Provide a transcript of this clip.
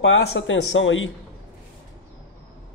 Passa atenção aí.